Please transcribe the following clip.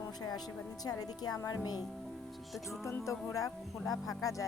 মশাই আশীর্বাদ নিচ্ছে। আর এদিকে আমার মেয়ে, তো ছুটন্ত ঘোড়া খোলা ফাঁকা।